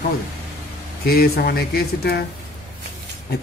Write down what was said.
කවුද? K සමාන 1 සිට.